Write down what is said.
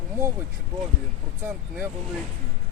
Умови чудові, процент невеликий.